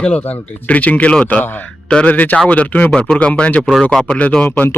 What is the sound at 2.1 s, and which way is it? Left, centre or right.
Speech, left.